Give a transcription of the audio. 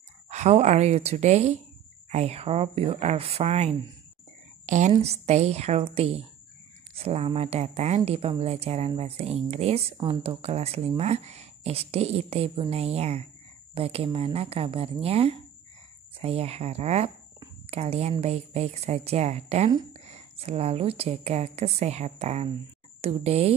How are you today? I hope you are fine and stay healthy. Selamat datang di pembelajaran bahasa Inggris untuk kelas 5 SD IT Bunaya. Bagaimana kabarnya? Saya harap kalian baik-baik saja dan selalu jaga kesehatan. Today